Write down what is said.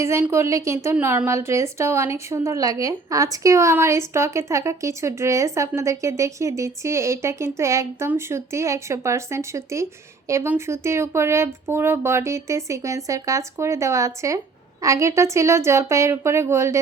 Design করলে কিন্তু normal ড্রেসটাও অনেক সুন্দর লাগে। আজকেও আমার স্টকে থাকা কিছু ড্রেস আপনাদেরকে দেখিয়ে দিচ্ছি। এটা কিন্তু একদম সুতি, 100% সুতি এবং সুতির উপরে পুরো বডিতে সিকোয়েন্সের কাজ করে দেওয়া আছে। আগেরটা ছিল জলপাইয়ের উপরে গোল্ডেন।